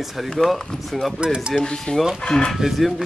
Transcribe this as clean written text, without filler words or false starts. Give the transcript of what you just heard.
Sarigo chwng aphuru SDM bisingo, SDM.